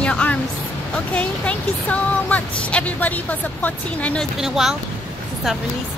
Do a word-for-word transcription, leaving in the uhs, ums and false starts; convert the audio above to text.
Your arms. Okay, thank you so much everybody for supporting. I know it's been a while since I've released.